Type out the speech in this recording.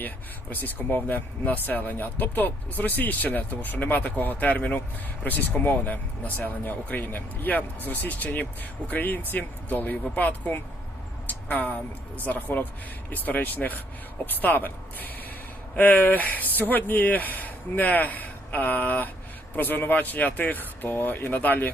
Російськомовне населення, тобто зросійщене, тому що нема такого терміну російськомовне населення України. Є зросійщені українці долею випадку за рахунок історичних обставин. Сьогодні не про звинувачення тих, хто і надалі.